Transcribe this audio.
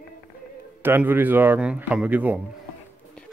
Dann würde ich sagen, haben wir gewonnen.